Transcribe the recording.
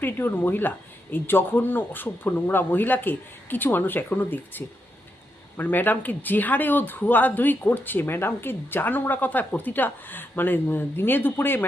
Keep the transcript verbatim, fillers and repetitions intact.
রেডিওর মহিলা, এই জঘন্য অসভ্য নোংরা মহিলাকে কিছু মানুষ এখনও দেখছে। মানে ম্যাডামকে যে হারে ও ধোয়াধুয়ি করছে, ম্যাডামকে যা নোংরা কথা প্রতিটা মানে দিনে দুপুরে।